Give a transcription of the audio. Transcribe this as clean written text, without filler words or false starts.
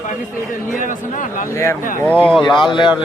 ও লাল layer.